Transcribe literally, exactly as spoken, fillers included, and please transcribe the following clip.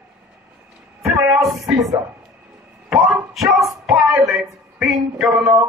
Tiberius Caesar, Pontius Pilate being governor.